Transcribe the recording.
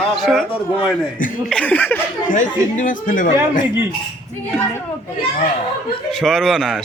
তোর ঘুমায় নাই। সেই চিংড়ি মাছ ফেলে। সর্বনাশ।